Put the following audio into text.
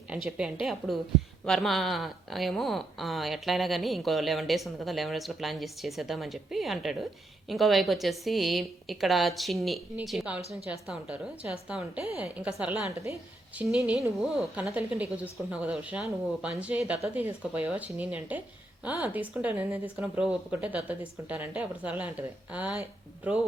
అని చెప్పి అంటే అప్పుడు వర్మ ఏమో ఎట్లయినా కానీ ఇంకో 11 డేస్ ఉంది కదా, 11 డేస్లో ప్లాన్ చేసి చేసేద్దామని చెప్పి అంటాడు. ఇంకో వైపు వచ్చేసి ఇక్కడ చిన్నికి కావాల్సిన చేస్తూ ఉంటారు. చేస్తూ ఉంటే ఇంకా సరళ అంటది, చిన్నిని నువ్వు కన్న తల్లి కంటే ఎక్కువ చూసుకుంటున్నావు కదా ఉషా, నువ్వు పని చేయి దత్త తీసేసుకోపోయావా చిన్నిని అంటే, తీసుకుంటాను, నేను తీసుకున్నా బ్రో ఒప్పుకుంటే దత్త తీసుకుంటానంటే అప్పుడు సరళ అంటది, బ్రో.